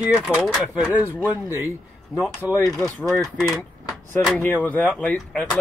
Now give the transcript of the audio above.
Careful if it is windy not to leave this roof vent sitting here without at